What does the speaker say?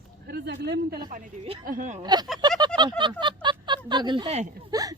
खरं जगलंय म्हणून त्याला पाणी देऊया. जगलंय.